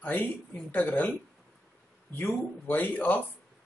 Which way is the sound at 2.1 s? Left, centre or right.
Left.